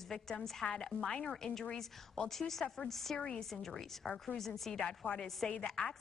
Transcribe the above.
Victims had minor injuries while two suffered serious injuries. Our crews in Ciudad Juarez say the